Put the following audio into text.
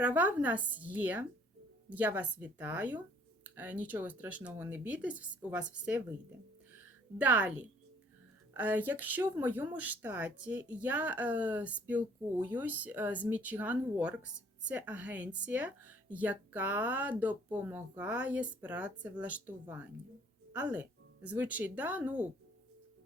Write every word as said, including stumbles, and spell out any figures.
Права в нас є, я вас вітаю, е, нічого страшного не бійтесь, у вас все вийде. Далі, е, якщо в моєму штаті я е, спілкуюсь е, з Michigan Works, це агенція, яка допомагає з працевлаштуванням. Але звучить, да, ну,